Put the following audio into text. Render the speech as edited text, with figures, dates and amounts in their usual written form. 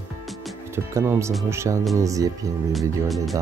YouTube kanalımıza hoş geldiniz. Yepyeni bir video ile daha.